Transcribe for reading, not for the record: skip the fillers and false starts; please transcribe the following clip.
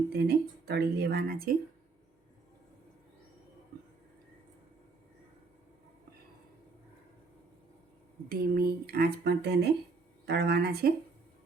તેને તળી લેવાના છે. ધીમી આંચ પર તેને તળવાના છે.